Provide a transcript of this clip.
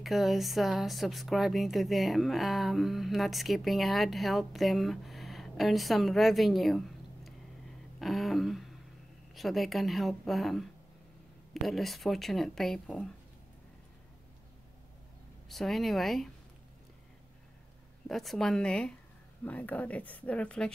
Because subscribing to them, not skipping ad, help them earn some revenue, so they can help the less fortunate people. So anyway, that's one there. My God, it's the reflection.